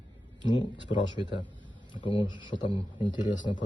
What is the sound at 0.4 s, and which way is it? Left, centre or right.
Speech, centre.